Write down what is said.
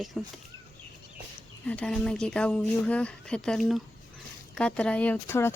અટાણામાં કંઈક આવું વ્યૂ હે ખેતરનું. કાતરા એ થોડા.